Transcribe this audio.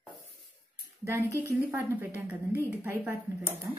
దానికి కింది పార్ట్ని పెట్టాం కదండి, ఇది పై పార్ట్ని పెడతాం.